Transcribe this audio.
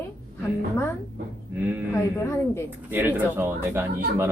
반만 가입을 하는 게 팁이죠. 예를 들어서 내가 한 20만